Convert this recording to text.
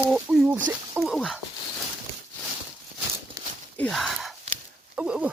우유 없어요. 우와, 우와. 이야, 우와, 우와.